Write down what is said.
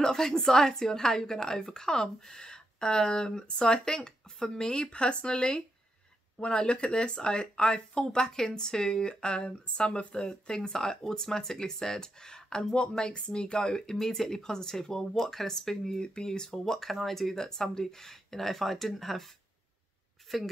Lot of anxiety on how you're going to overcome. So I think for me personally, when I look at this, I fall back into some of the things that I automatically said and what makes me go immediately positive. Well, what can a spoon be used for? What can I do that somebody, you know, if I didn't have fingers